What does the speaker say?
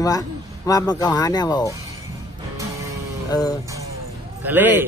ว่ามันก็หาแนวเว้า เออ ก็เลย